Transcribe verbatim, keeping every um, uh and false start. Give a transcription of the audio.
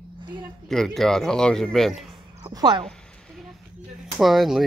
Good God, how long has it been? A while. Finally.